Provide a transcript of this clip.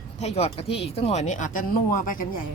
ถ้าหยอดกะทิอีกสักหน่อยนี่อาจจะนัวไปกันใหญ่